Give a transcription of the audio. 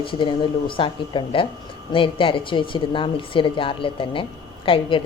ഇതിനൊന്ന് ലൂസാക്കിയിട്ടുണ്ട്. നേരത്തെ അരച്ച് വെച്ചിരുന്ന മിക്സിയുടെ ജാറിൽ തന്നെ കഴുകിയെടുത്ത്.